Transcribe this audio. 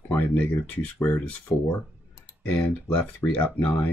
Quantity of negative 2 squared is 4. And left 3 up 9.